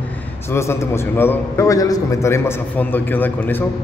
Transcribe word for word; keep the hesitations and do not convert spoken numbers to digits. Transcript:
Estoy bastante emocionado. Luego ya les comentaré más a fondo qué onda con eso.